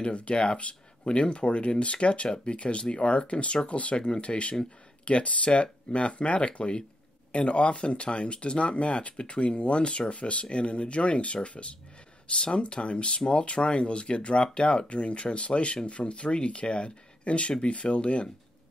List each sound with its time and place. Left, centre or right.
0.0 s speech: left
3.9 s speech: left
12.4 s speech: left